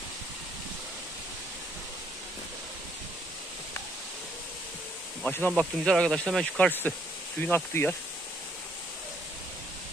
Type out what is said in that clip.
Aşağıdan baktığımız yer arkadaşlar hemen şu karşısı. Suyun aktığı yer.